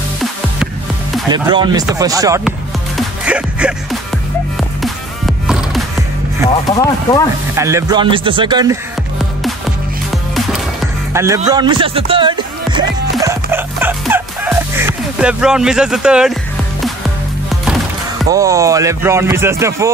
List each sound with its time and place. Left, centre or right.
1.3 s speech: centre
3.0 s music: centre
4.8 s music: centre
6.7 s speech: centre
7.5 s speech: centre
10.1 s music: centre
11.1 s speech: centre
13.1 s music: centre
18.3 s speech: centre